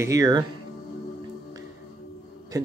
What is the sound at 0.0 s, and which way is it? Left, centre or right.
Speech, centre.